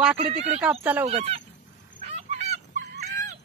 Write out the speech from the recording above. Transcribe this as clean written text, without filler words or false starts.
वाकडी तिकडे काप, चला उगाच.